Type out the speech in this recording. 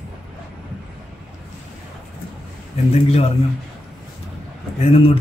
എന്തെങ്കിലും അറിഞ്ഞോ? ഇതിനൊന്നും.